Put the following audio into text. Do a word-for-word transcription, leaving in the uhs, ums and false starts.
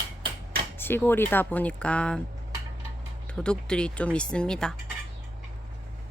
시골이다 보니까 도둑들이 좀 있습니다.